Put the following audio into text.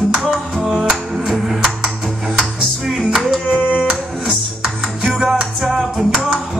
Your heart, sweetness, you got tap on your heart.